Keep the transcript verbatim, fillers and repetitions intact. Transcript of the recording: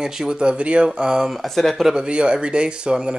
At you with a video. Um, I said I put up a video every day, so I'm gonna